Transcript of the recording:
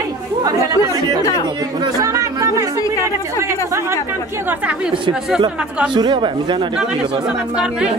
ल सुरु अब हामी जान आँटेको ढिलो भयो।